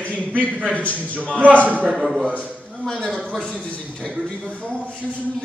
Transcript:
Be prepared to change your mind. You asked me to break my word. No man ever questions his integrity before. Show some.